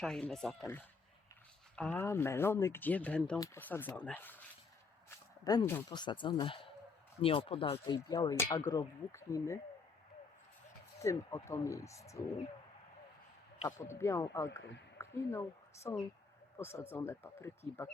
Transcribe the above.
Ruszajmy zatem. A melony gdzie będą posadzone? Będą posadzone nieopodal tej białej agrowłókniny, w tym oto miejscu. A pod białą agrowłókniną są posadzone papryki.